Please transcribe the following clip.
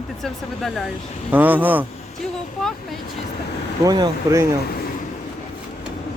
Ти це все видаляєш. І тіло пахне і чисте. Поняв, прийняв.